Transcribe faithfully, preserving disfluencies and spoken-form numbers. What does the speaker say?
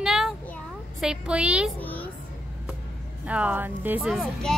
Now? Yeah. Say please. Please. Oh, this is.